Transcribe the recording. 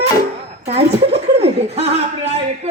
తాడి చెట్లు ఎక్కడ పెట్టి? అప్పుడు ఎక్కువ.